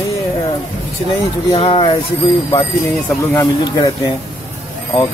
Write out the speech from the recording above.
कुछ नहीं, क्योंकि यहाँ ऐसी कोई बात ही नहीं है, सब लोग यहाँ मिलजुल के रहते हैं और।